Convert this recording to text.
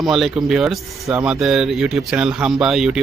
আসসালামু আলাইকুম ভিউয়ার্স, আমাদের ইউটিউব চ্যানেল হাম্বা ইউটিউব।